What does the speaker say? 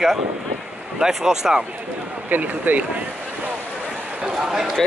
Ja? Blijf vooral staan. Ik ken niet goed tegen. Oké.